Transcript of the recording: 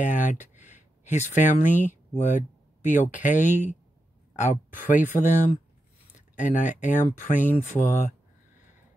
That his family would be okay. I'll pray for them, and I am praying for